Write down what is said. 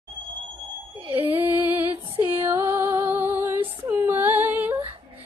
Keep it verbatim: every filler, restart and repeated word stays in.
It's your smile.